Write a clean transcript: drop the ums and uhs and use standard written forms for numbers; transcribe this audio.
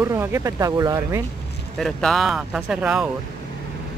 Churros aquí espectacular, miren. Pero está cerrado ahora.